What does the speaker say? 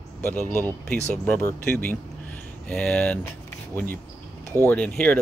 but a little piece of rubber tubing. And when you pour it in here, it